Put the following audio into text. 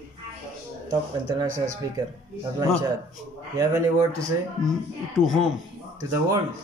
Top international speaker, Adnan Shad. You have any word to say? To whom? To the world.